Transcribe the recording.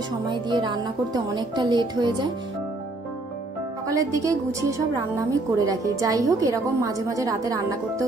সময় দিয়ে রান্না করতে অনেকটা লেট হয়ে যায়। সকালের দিকে গুছিয়ে সব রান্না আমি করে রাখি। যাই হোক, এরকম মাঝে মাঝে রাতে রান্না করতেও